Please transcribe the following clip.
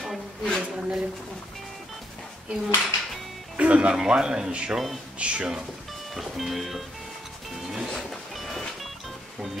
Вылезла далеко. Ему. Да нормально, ничего. Че нам? Просто мы ее здесь.